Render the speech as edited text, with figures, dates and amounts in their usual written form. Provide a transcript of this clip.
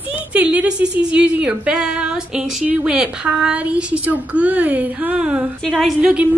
Say little sissy's using your bells and she went potty. She's so good, huh? Say guys, look at me.